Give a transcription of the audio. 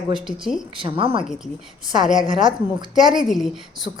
गोष्टीची क्षमा मागितली. साऱ्या घरात मुखत्यारी दिली. सुख.